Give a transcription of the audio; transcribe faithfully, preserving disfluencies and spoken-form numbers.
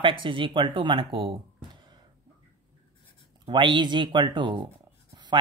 X is equal to మనకు y is equal to.